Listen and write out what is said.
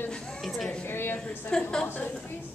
It's area per second will also increase?